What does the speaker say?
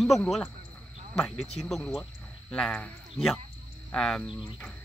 Bông lúa là 7 đến 9 bông lúa là nhiều.